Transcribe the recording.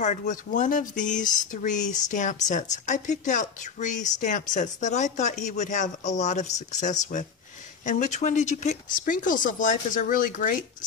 Card with one of these three stamp sets. I picked out three stamp sets that I thought he would have a lot of success with. And which one did you pick? Sprinkles of Life is a really great